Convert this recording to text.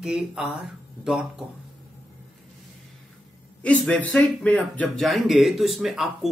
.com। इस वेबसाइट में आप जब जाएंगे तो इसमें आपको